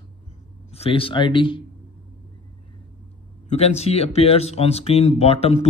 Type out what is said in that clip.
Face ID. You can see appears on screen bottom.